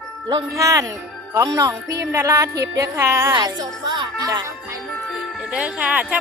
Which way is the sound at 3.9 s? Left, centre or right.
Right.